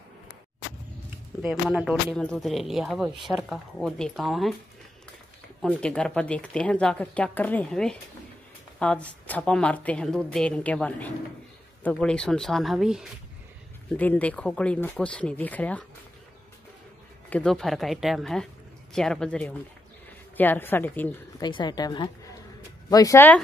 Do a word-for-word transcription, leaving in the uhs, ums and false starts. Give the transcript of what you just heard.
बे मैंने डोली में दूध ले लिया है भविष्य का, वो देखा है उनके घर पर, देखते हैं जाकर क्या कर रहे हैं वे। आज छापा मारते हैं दूध देने के बहाने। तो गली सुनसान है अभी, दिन देखो गली में कुछ नहीं दिख रहा कि दोपहर का ही टाइम है, चार बज रहे होंगे, चार साढ़े तीन कैसा ही टाइम है। भविष्य।